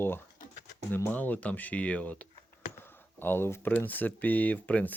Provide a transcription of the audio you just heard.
Немало там ще є. От. Але в принципі.